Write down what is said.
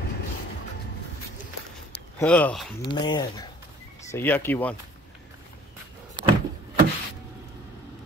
Oh man, it's a yucky one.